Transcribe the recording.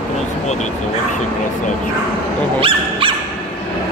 Он смотрится вообще красавчик. Угу.